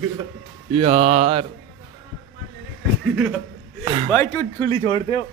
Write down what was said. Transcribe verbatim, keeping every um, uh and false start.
यार। भाई क्यों खुली छोड़ते हो?